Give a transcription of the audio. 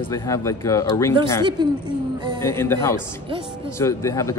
They have like a Ring They're sleeping in the house. Yes. So they have like